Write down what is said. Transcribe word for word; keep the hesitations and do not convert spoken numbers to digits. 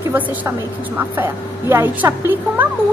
Que você está meio que de má fé. E aí te aplica uma multa.